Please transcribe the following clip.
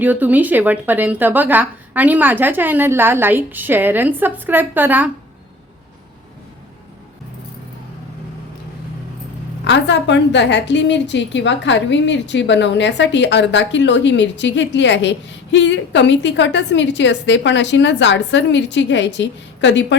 Video तुम्ही शेवटपर्यंत बघा आणि माझ्या चॅनलला like, share and subscribe करा. आज आपण दह्यातली मिरची किंवा खारवी मिरची बनवण्यासाठी अर्धा किलो ही मिरची घेतली आहे. ही कमी तिखटच मिरची असते, पण अशी ना जाडसर मिरची घ्यायची. कधी पण.